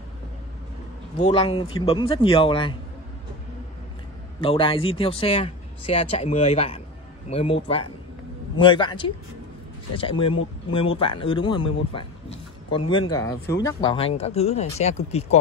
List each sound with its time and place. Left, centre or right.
1.1 s speech: centre
4.4 s speech: centre